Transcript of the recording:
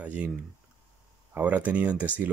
Gallín ahora tenía ante sí.